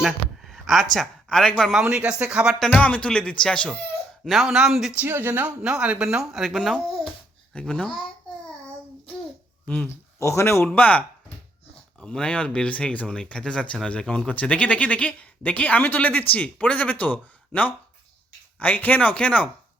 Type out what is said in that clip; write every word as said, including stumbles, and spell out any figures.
না, আচ্ছা, আরেকবার মামুনির কাছ থেকে খাবারটা নাও, আমি তুলে দিচ্ছি, আসো। নাও নাও, আমি দিচ্ছি, ওই যে নাও নাও, আরেকবার নাও, আরেকবার নাও, আরেকবার নাও। হুম, ওখানে উঠবা মনে হয়, আর বের হয়ে গেছে মনে হয়, খেতে যাচ্ছে না, যে কেমন করছে। দেখি দেখি দেখি দেখি, আমি তুলে দিচ্ছি, পড়ে যাবে তো। নাও, আগে খেয়ে নাও, খেয়ে নাও।